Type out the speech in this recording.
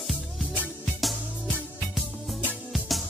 (no speech)